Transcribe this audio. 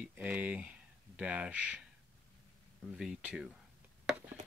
A-V2.